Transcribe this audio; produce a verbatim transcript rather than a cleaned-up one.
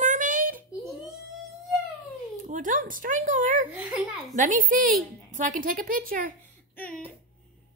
Mermaid? Yay! Well, don't strangle her. Let me see so I can take a picture. Mm.